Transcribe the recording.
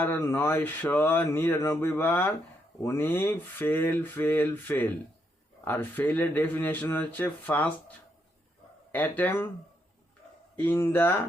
999 বার উনি fail, fail, fail. আর ফেলের definition হচ্ছে first attempt in the